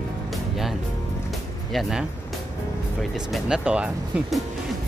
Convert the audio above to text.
Ayan. Yan ha. Advertisement na to ha.